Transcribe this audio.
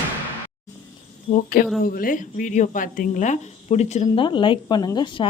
Okay உறவுகளே, video பார்த்தீங்களா? பிடிச்சிருந்தா லைக் பண்ணுங்கள், ஷேர்.